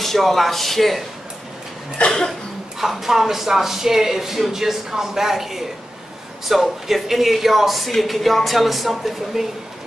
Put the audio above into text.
Y'all I share. I promise I'll share if she'll just come back here. So if any of y'all see it, can y'all tell her something for me?